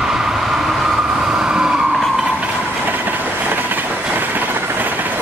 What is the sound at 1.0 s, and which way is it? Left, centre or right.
Vehicle, centre.